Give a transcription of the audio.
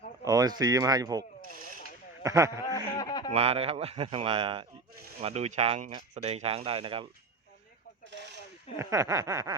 โอ้4 5 6มานะครับ มาดูช้างนะแสดงช้างได้นะครับ ตอนนี้คนแสดงก่อน